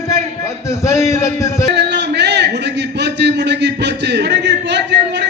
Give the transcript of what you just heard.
ரத்து செய், ரத்து செய். எல்லாமே முடங்கி போச்சு, முடங்கி போச்சு. முடங்கி போச்சு.